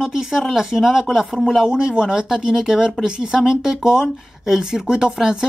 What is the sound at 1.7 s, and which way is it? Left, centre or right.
Speech, right.